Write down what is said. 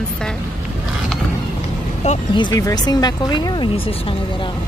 Sunset. Oh, he's reversing back over here, or he's just trying to get out?